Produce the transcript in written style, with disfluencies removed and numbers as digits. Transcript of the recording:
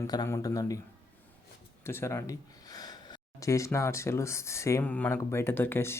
భయంకరంగా ఉంటుందండి. చూసారా అండి, చేసిన అరిసెలు సేమ్ మనకు బయట దొరికే.